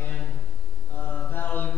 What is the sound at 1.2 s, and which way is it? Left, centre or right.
Mantra, left.